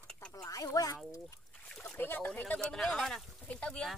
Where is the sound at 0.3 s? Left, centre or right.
Left.